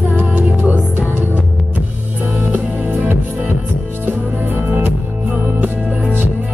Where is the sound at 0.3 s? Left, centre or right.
Right.